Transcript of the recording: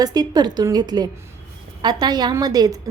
व्यवस्थित परतून घेतले. आता यामध्येच.